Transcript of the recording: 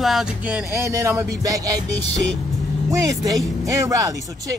Lounge again, and then I'm gonna be back at this shit Wednesday in Raleigh. So check.